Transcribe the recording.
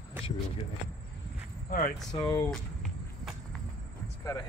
I should be able to get it. All right, so it's got a